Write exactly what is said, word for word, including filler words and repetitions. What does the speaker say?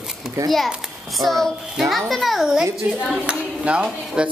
Okay? Yeah. So All right. I'm not gonna let you. Now let's.